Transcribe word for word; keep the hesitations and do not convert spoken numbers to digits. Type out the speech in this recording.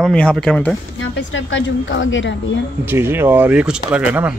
Ma'am यहाँ पे क्या मिलता है? यहाँ पे इस टाइप का झुमका वगैरह भी है। जी जी, और ये कुछ अलग है ना मैम?